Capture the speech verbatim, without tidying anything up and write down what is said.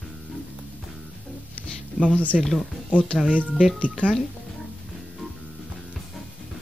Vamos a hacerlo otra vez vertical.